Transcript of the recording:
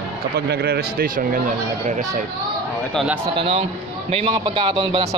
Kapag nagre-recitation, ganyan, nagre-recite. Oh, ito, last na tanong. May mga pagkakataon ba na sa